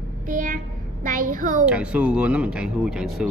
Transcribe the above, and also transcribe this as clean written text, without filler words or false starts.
ផ្ទះដៃហ៊ូ ចៅស៊ូកូនណាមិនចៅហ៊ូចៅស៊ូ។